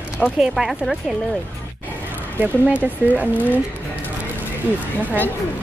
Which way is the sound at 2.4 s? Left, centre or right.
Right.